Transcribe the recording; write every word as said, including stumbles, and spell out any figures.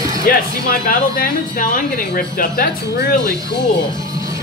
Yeah, see my battle damage? Now I'm getting ripped up. That's really cool.